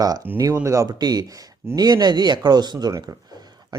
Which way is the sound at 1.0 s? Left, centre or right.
Right.